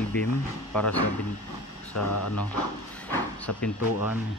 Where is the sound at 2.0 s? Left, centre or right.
Left.